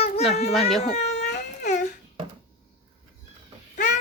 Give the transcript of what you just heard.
ระวังเดี๋ยวหก